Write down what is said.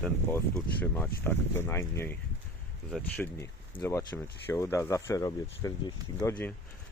Ten post utrzymać tak co najmniej ze 3 dni. Zobaczymy, czy się uda. Zawsze robię 40 godzin.